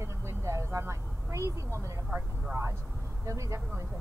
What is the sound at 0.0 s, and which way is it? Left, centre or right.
Vehicle, right.